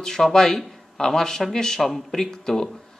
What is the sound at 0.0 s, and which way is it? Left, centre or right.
Speech, centre.